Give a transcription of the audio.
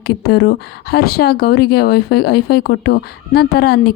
ಕಿತ್ತರು. ಹರ್ಷ ಗೌರಿಗೆ hi fi ಕೊಟ್ಟು ನಂತರ.